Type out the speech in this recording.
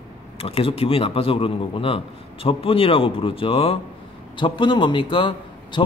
계속 기분이 나빠서 그러는 거구나. 접분이라고 부르죠. 접분은 뭡니까?